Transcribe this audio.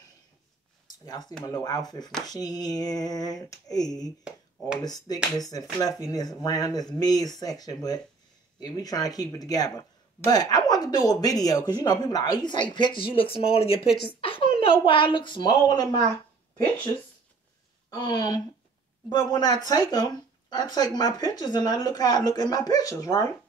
Y'all see my little outfit from Shein. Hey, all this thickness and fluffiness around this midsection, but yeah, we trying to keep it together. But I want to do a video because, you know, people are like, oh, you take pictures, you look small in your pictures. I don't know why I look small in my pictures. But when I take them, I take my pictures and I look how I look in my pictures, right?